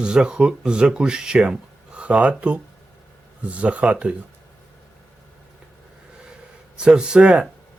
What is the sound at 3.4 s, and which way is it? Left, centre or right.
Speech, centre.